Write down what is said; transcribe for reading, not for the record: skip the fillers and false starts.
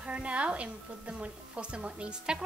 Her now and post them on Instagram.